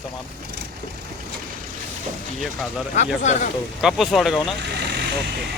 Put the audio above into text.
माल 1071. कापूस वाडगाव ना? ओके.